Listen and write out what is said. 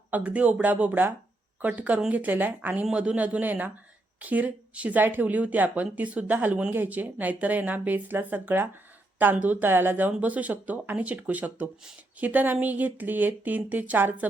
अगदी ओबडा बोबडा कट करून घेतलेला आहे आणि मधून अधून आहे ना खीर शिजाय ठेवली होती आपण, तीसुद्धा हलवून घ्यायची, नाहीतर आहे ना बेसला सगळा तांदूळ तळाला जाऊन बसू शकतो आणि चिटकू शकतो. ही तर आम्ही घेतली आहे 3 ते 4.